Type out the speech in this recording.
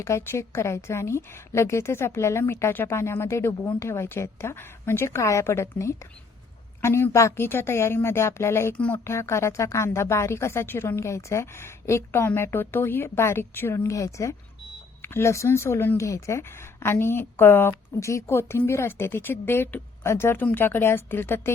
काय चेक करायचं आणि लगेचच आपल्याला मिठाच्या पाण्यामध्ये डुबवून ठेवायचे आहेत त्या, म्हणजे काळ्या पडत नाहीत. आणि बाकीच्या तयारीमध्ये आपल्याला एक मोठ्या आकाराचा कांदा बारीक असा चिरून घ्यायचा आहे, एक टोमॅटो तोही बारीक चिरून घ्यायचा आहे, लसूण सोलून घ्यायचं आहे आणि जी कोथिंबीर असते तिची देठ जर तुमच्याकडे असतील तर ते.